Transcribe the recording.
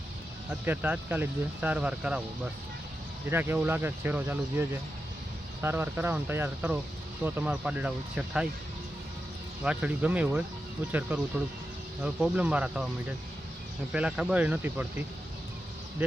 અત્યારે તાત્કાલિક સારવાર કરાવો બસ. જરાક એવું લાગે કે શેરો ચાલુ થયો છે, સારવાર કરાવો ને તૈયાર કરો તો તમારો પાડેડા ઉછેર થાય. વાછડી ગમે હોય ઉછેર કરવું થોડુંક હવે પ્રોબ્લેમવાળા થવા માંડે, પહેલાં ખબર નહોતી પડતી.